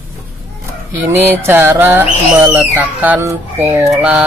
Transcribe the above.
Ini cara meletakkan pola.